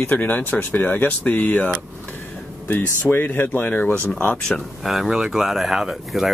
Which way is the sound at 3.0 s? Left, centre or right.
Left.